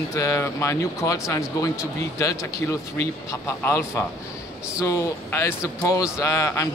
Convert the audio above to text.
My new call sign is going to be Delta Kilo 3 Papa Alpha. So I suppose I'm